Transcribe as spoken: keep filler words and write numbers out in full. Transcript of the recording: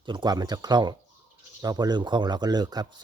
จนกว่ามันจะคล่อง เราพอเริ่มคล่องเราก็เลิกครับ